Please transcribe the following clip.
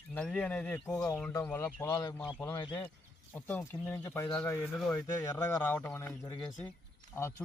నల్లి అనేది ఎక్కువగా ఉండటం వల్ల మా పొలం అయితే మొత్తం కింది నుంచి పైదాకా ఎండలో అయితే ఎర్రగా రావటం అనేది జరిగేసి ఆ.